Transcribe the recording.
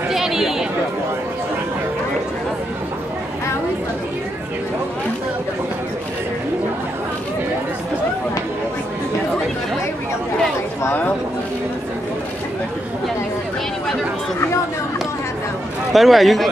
Danny! Smile. By the way, are you